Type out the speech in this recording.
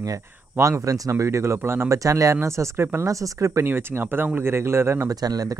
வாங்க ஃப்ரெண்ட்ஸ், நம்ம வீடியோக்குள்ளே போகலாம். நம்ம சேனல் யாருன்னா சப்ஸ்கிரைப் பண்ணலாம், சப்ஸ்கிரைப் பண்ணி வச்சுங்க. அப்போ தான் உங்களுக்கு ரெகுலராக நம்ம சேனல்லேருந்து.